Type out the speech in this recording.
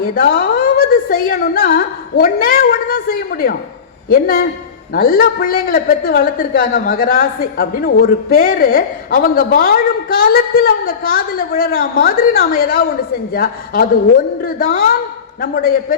ஏதாவது செய்யணும்னா ஒன்னே ஒண்ணுதான் செய்ய முடியும். என்ன? நல்ல பிள்ளைங்களை பெற்று வளர்த்துருக்காங்க மகராசி அப்படின்னு ஒரு பேரு அவங்க வாழும் காலத்தில் அவங்க காதுல விழற மாதிரி நாம ஏதாவது ஒண்ணு செஞ்சா அது ஒன்றுதான் நம்முடைய.